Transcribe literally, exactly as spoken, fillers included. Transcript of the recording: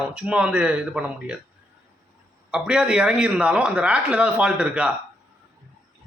சும்மா வந்து இது பண்ண முடியாது. அப்படியே அது இறங்கி இருந்தாலும் அந்த ரேக்கில் ஏதாவது ஃபால்ட் இருக்கா?